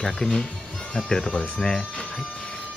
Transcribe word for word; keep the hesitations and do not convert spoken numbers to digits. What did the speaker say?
逆になってるところですね。はい。